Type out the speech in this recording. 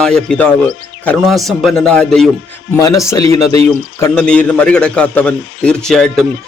പിതാവ്, കരുണാസമ്പന്നനായ ദൈവം, മനസ്സലിയുന്ന ദൈവം, കണ്ണുനീരിന് മറികടക്കാത്തവൻ തീർച്ചയായിട്ടും.